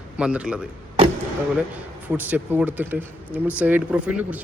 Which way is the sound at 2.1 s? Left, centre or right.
Centre.